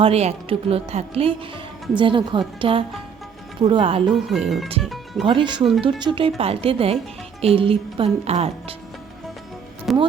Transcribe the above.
ঘরে এক টুকরো থাকলে যেন ঘরটা পুরো আলো হয়ে ওঠে। ঘরের সৌন্দর্যটাই পাল্টে দেয় এই লিপ্পন আর্ট।